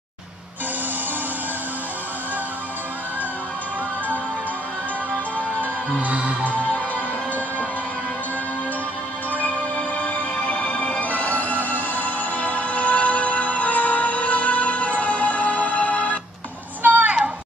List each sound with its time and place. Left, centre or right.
6.0 s music: right
10.5 s music: left
11.0 s music: left
16.8 s a sound: right